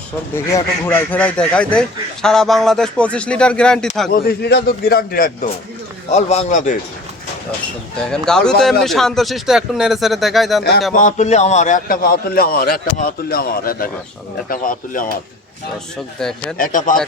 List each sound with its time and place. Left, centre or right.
0.3 s speech: centre
4.1 s a man's voice: left
7.9 s speech: centre
10.6 s speech: left
10.9 s a man's voice: left
16.2 s speech: centre
16.6 s a man's voice: left